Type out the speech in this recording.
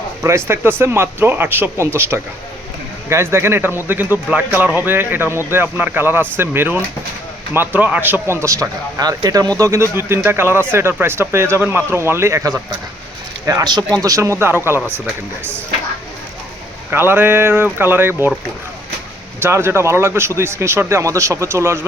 Price থাকতেছে মাত্র 850 টাকা। গাইজ দেখেন, এটার মধ্যে কিন্তু ব্ল্যাক কালার হবে, এটার মধ্যে আপনার কালার আসছে মেরুন, মাত্র 850 টাকা। আর এটার মধ্যেও কিন্তু দুই তিনটা কালার আছে, এটার প্রাইসটা পেয়ে যাবেন মাত্র অনলি 1000 টাকা। 850-এর মধ্যে আরও কালার আছে। দেখেন গাইজ, কালারে কালারে ভরপুর। যার যেটা ভালো লাগবে শুধু স্ক্রিনশট দিয়ে আমাদের শপে চলে আসবেন।